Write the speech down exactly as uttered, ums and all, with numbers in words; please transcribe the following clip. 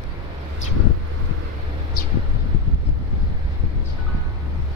(no speech)